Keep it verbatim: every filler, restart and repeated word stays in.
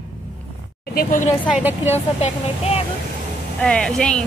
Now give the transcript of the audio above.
Depois que nós sair da criança pega, nós pega. É, gente.